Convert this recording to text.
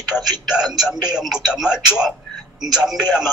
Vita, Nzambe ya Mbuta Machwa, Nzambe ya.